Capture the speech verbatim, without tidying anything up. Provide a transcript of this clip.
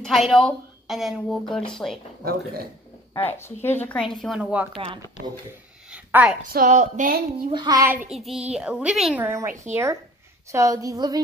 Title, and then we'll go to sleep. Okay. All right, so here's a crane if you want to walk around. Okay. All right, so then you have the living room right here. So the living